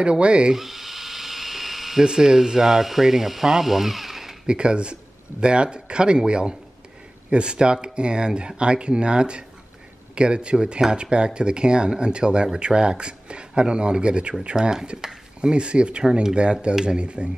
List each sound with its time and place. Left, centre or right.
0.0 s speech: right
0.6 s electric toothbrush: centre
4.5 s speech: centre